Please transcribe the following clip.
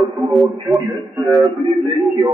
Zulu Juliet, good evening. Your